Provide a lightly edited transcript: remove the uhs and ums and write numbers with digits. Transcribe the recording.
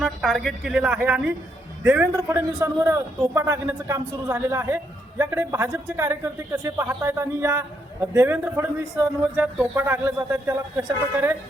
Target केलेलं आहे आणि देवेंद्र फडणवीसांवर तोफा टाकण्याचं काम सुरू झालेलं आहे. याकडे भाजपचे कार्यकर्ते कसे पाहतायत आणि या देवेंद्र फडणवीसांवर ज्या तोफा टाकल्या जात आहेत त्याला कशा प्रकारे?